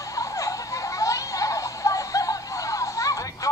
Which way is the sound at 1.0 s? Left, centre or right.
Left.